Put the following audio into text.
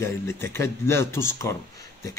تكاد لا تذكر.